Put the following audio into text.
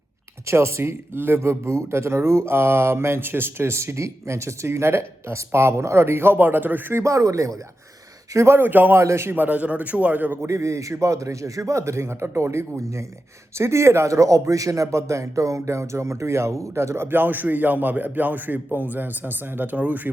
Chelsea, Liverpool ဒါကျွန်တော်တို့Manchester City, Manchester United ဒါ Spurs ပေါ့နော်အဲ့တော့ဒီခေါက်ပါတော့ကျွန်တော်ရွှေဘတို့လှည့်ပါဗျာ။ရွှေဘတို့အကြောင်းကလည်းရှိမှာဒါကျွန်တော်တချို့ကတော့ကျွန်တော်ကိုတိပြေရွှေဘသတင်းရှိရွှေဘသတင်းကတော်တော်လေးကိုညိန်တယ်။ City ရဲ့ဒါကျွန်တော် operation နဲ့ပတ်သက်ရင်တုံတန်ကျွန်တော်မတွေ့ရဘူး။ဒါကျွန်တော်အပြောင်းရွှေ့ရောက်မှာပဲအပြောင်းရွှေ့ပုံစံဆန်ဆန်ဒါကျွန်တော်တို့ရွှေ